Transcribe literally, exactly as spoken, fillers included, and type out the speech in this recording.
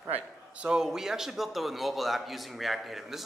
Right. So we actually built the mobile app using React Native, and this